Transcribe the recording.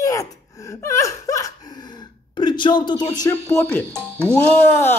Нет! Причем тут вообще Поппи? Вау!